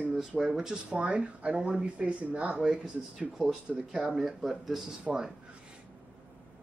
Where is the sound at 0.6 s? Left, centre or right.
Centre.